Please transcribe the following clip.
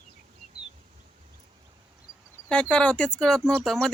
काय करावं तेच कळत नव्हतं. मध्ये.